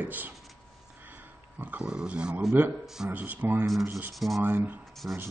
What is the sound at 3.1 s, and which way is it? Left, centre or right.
Speech, right.